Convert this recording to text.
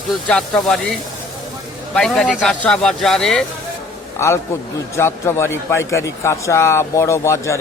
যাত্রাবাড়ি পাইকারি কাঁচা বাজারে, আলকুদ্দুস যাত্রাবাড়ি পাইকারি কাঁচা বড় বাজারে।